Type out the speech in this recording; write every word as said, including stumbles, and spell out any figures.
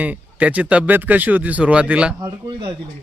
त्याची तब्येत कशी होती सुरुवातीला? हाडकोळी झाली लगेच.